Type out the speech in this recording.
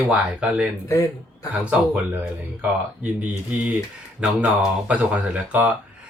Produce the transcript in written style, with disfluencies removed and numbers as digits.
วายก็เล่น เล่น ทั้งสองคนเลยอะไรอย่างงี้ก็ยินดีที่น้องๆประสบความสำเร็จแล้วก็